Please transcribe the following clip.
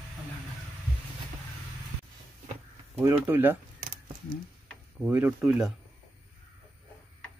കോയിലൊട്ടുമില്ല, കോയിലൊട്ടുമില്ല.